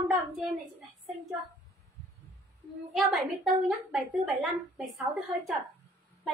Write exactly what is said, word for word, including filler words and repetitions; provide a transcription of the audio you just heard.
Đầm cho em này chị này, xinh chưa? Eo bảy mươi tư nhá, bảy mươi tư, bảy mươi lăm, bảy mươi sáu thì hơi chật.